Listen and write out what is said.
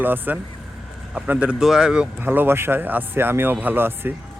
আছেন। আপনাদের দোয়া এবং ভালোবাসায় আছি, আমিও ভালো আছি।